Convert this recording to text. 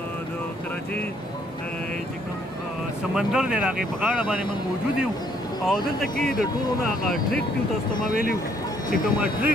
د کراچۍ چې کوم سمندر دی، د هغې په غاړه باندې موږ موجود یو او دلته کې د ټولو نه هغه attractive، تاسو ته ما ویلي چې کوم.